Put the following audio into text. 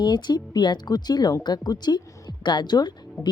নিয়েছি পেঁয়াজ কুচি, লঙ্কা কুচি, গাজর,